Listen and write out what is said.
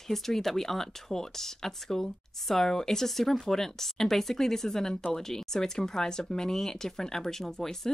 History that we aren't taught at school. So it's just super important. And basically this is an anthology. So it's comprised of many different Aboriginal voices.